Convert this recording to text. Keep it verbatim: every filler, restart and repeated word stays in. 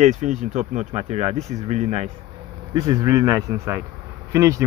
It's finished in top-notch material. This is really nice. This is really nice inside. Finished in